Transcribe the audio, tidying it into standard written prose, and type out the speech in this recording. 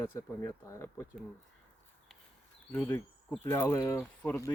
Я це пам'ятаю. Потім люди купляли Форди.